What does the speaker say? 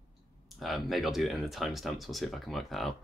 Maybe I'll do it in the timestamps, we'll see if I can work that out.